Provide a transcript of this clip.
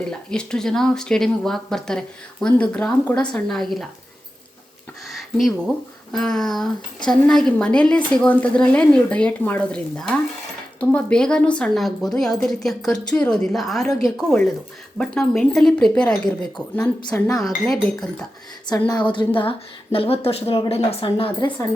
ಇಲ್ಲ. ಎಷ್ಟು ಜನ ಸ್ಟೇಡಿಯಮಿಗೆ ವಾಕ್ ಬರ್ತಾರೆ, 1 ಗ್ರಾಮ್ ಕೂಡ ಸಣ್ಣ ಆಗಿಲ್ಲ. ನೀವು ಚೆನ್ನಾಗಿ ಮನೆಯಲ್ಲೇ ಸಿಗೋವಂಥದ್ರಲ್ಲೇ ನೀವು ಡಯಟ್ ಮಾಡೋದ್ರಿಂದ ತುಂಬ ಬೇಗನೂ ಸಣ್ಣ ಆಗ್ಬೋದು, ಯಾವುದೇ ರೀತಿಯ ಖರ್ಚು ಇರೋದಿಲ್ಲ, ಆರೋಗ್ಯಕ್ಕೂ ಒಳ್ಳೆಯದು. ಬಟ್ ನಾವು ಮೆಂಟಲಿ ಪ್ರಿಪೇರ್ ಆಗಿರಬೇಕು, ನಾನು ಸಣ್ಣ ಆಗಲೇಬೇಕಂತ. ಸಣ್ಣ ಆಗೋದ್ರಿಂದ 40 ವರ್ಷದೊಳಗಡೆ ನಾವು ಸಣ್ಣ ಆದರೆ ಸಣ್ಣ.